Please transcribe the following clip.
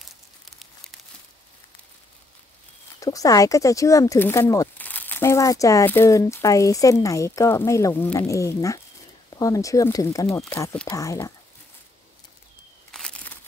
ทุกสายก็จะเชื่อมถึงกันหมด ไม่ว่าจะเดินไปเส้นไหนก็ไม่หลงนั่นเองนะ เพราะมันเชื่อมถึงกันหมดค่ะสุดท้ายละ